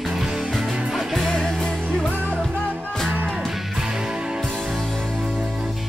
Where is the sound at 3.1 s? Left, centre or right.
Right.